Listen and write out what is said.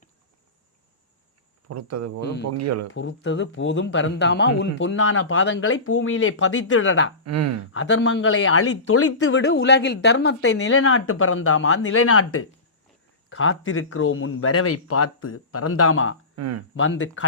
பொறுத்தது போதும் பொங்கியழு. பொறுத்தது போதும் பரந்தாமா, உன் பொன்னான பாதங்களை பூமியிலே பதித்திடடா. அதர்மங்களை அழி தொழித்து விடு, உலகில் தர்மத்தை நிலைநாட்டு பரந்தாமா, நிலைநாட்டு. காத்திருக்கிறோம் உன் வரவை பார்த்து பரந்தாமா, வந்து.